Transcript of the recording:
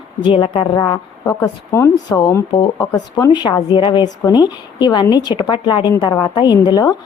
జీలకర్ర, ఒక స్పూన్ సోంపు, ఒక స్పూన్ షాజీరా వేసుకుని ఇవన్నీ చిటపట్లాడిన తర్వాత ఇందులో